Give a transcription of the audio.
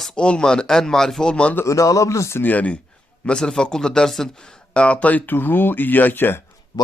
Olmayan, en marife olmayanı da öne alabilirsin yani. Mesela fakulta dersin a'taytuhu iyyake.